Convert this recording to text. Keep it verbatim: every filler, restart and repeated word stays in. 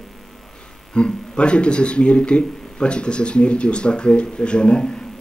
Hm. Pa ćete se smiriti, pa ćete se smiriti uz takve žene.